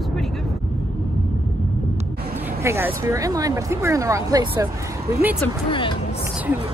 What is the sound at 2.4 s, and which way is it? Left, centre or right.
Speech, centre.